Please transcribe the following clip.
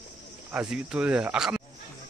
Azivi to akam.